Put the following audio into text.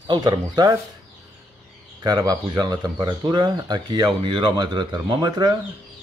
El termòstat, que ara va pujant la temperatura. Aquí hi ha un hidròmetre termòmetre.